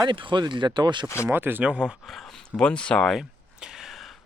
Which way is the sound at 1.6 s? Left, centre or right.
Right.